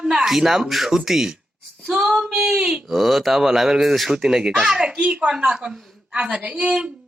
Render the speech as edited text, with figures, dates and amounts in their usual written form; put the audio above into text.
কি নাম? সুতি? সুমি। ও তা বল, আমি সুতি নাকি? আরে কি কর না কর আজারে।